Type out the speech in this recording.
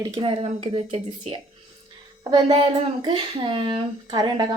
മേടിക്കുന്നവരെ നമുക്കിത് വെച്ച് അഡ്ജസ്റ്റ് ചെയ്യാം. അപ്പോൾ എന്തായാലും നമുക്ക് കറി ഉണ്ടാക്കാൻ.